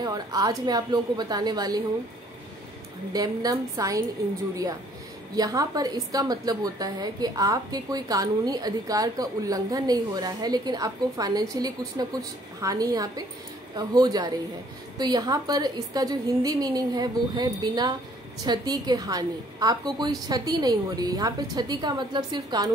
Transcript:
और आज मैं आप लोगों को बताने वाली हूँ डेमनम साइन इंजूरिया। यहाँ पर इसका मतलब होता है कि आपके कोई कानूनी अधिकार का उल्लंघन नहीं हो रहा है, लेकिन आपको फाइनेंशियली कुछ ना कुछ हानि यहाँ पे हो जा रही है। तो यहाँ पर इसका जो हिंदी मीनिंग है वो है बिना क्षति के हानि। आपको कोई क्षति नहीं हो रही है। यहाँ पे क्षति का मतलब सिर्फ कानूनी।